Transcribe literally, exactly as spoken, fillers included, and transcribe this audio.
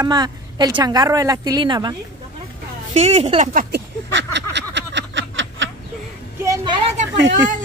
Llama el changarro de las tilinas, ¿va? Sí, dije la patita. Qué mala que por eso.